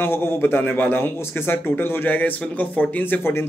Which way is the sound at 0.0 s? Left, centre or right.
Left.